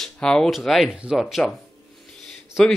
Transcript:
Haut rein. So, ciao. Jetzt drücke ich.